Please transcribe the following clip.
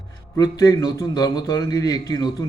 প্রত্যেক নতুন ধর্মতরঙ্গেরই একটি নতুন।